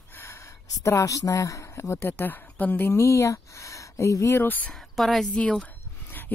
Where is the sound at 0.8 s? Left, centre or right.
Left.